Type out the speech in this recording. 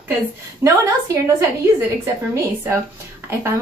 Because no one else here knows how to use it except for me. So if I'm